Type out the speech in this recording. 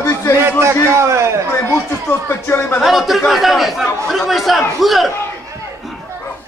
Не така, бе! Преимущество спечелиме. Айде, тръгвай, Дани! Тръгвай сам! Удар!